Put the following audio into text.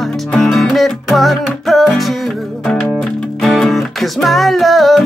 Knit one, purl two. 'Cause my love.